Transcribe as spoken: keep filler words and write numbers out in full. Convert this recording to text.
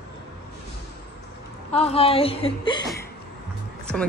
Oh, hi. Someone.